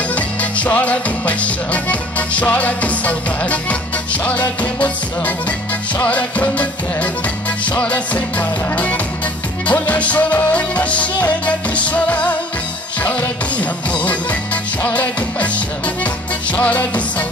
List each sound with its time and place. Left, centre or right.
0.1 s music: centre